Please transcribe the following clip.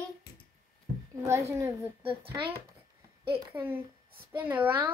Version of the tank. It can spin around.